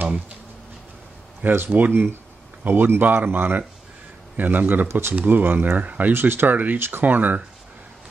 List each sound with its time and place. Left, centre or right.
1.5 s speech: right
6.1 s speech: right